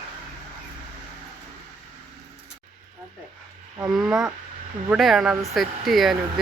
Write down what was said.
അമ്മ ഇവിടെയാണ് അത് സെറ്റ് ചെയ്യാൻ.